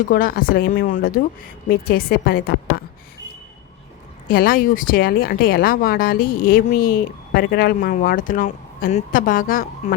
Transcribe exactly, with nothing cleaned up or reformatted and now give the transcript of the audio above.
కూడా అసలు ఏమీ ఉండదు, మీరు చేసే పని తప్ప. ఎలా యూస్ చేయాలి అంటే ఎలా వాడాలి, ఏమి పరికరాలు మనం వాడుతున్నాం, ఎంత బాగా మన.